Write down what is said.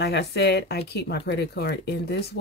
Like I said, I keep my credit card in this